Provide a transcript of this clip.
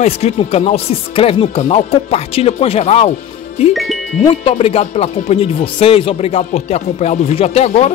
É inscrito no canal, se inscreve no canal, compartilha com geral. E muito obrigado pela companhia de vocês, obrigado por ter acompanhado o vídeo até agora.